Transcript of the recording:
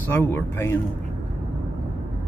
Solar panels.